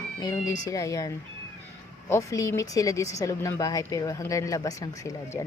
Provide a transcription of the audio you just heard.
Meron din sila, yan. Off limit sila dito sa loob ng bahay pero hanggang labas lang sila dyan.